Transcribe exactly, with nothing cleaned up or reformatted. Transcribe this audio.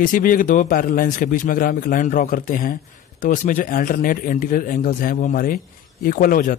किसी भी एक दो पैरेलल लाइंस के बीच में अगर हम एक लाइन ड्रॉ करते हैं तो उसमें जो alternate interior angles हैं वो हमारे इक्वल हो जाते।